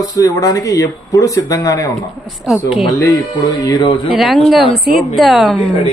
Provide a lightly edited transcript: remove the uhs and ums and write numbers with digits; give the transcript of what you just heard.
ఇవ్వడానికి ఎప్పుడు సిద్ధంగానే ఉన్నాం. సో మళ్ళీ ఇప్పుడు ఈ రోజు రంగం సిద్ధం.